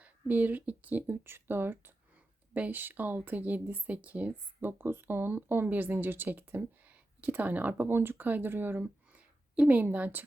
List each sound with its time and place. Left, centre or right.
0.0 s speech: right
4.6 s speech: right
8.8 s a sound: right